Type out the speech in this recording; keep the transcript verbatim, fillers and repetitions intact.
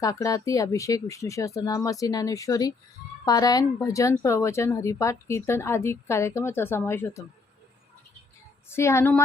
काकड आरती, अभिषेक, विष्णू सहस्त्रनाम, श्री ज्ञानेश्वरी पारायण, भजन, प्रवचन, हरिपाठ, कीर्तन आदी कार्यक्रमाचा समावेश होतो. श्री हनुमान.